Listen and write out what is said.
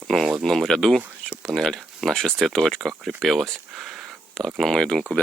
Ну, в одному ряду, щоб панель на шести точках кріпилась. Так, на мою думку, буде.